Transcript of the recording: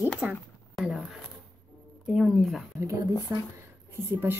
Alors, et on y va. Regardez ça, si c'est pas